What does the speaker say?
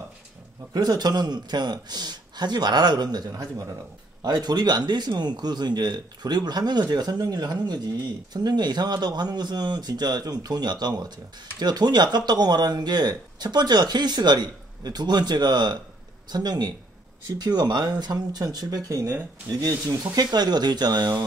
그래서 저는 그냥 하지 말아라 그럽니다. 저는 하지 말아라고. 아예 조립이 안 돼 있으면 그것은 이제 조립을 하면서 제가 선정리를 하는 거지, 선정리가 이상하다고 하는 것은 진짜 좀 돈이 아까운 것 같아요. 제가 돈이 아깝다고 말하는 게 첫 번째가 케이스 갈이, 두 번째가 선정리. CPU가 13700K네. 이게 지금 소켓 가이드가 되어 있잖아요.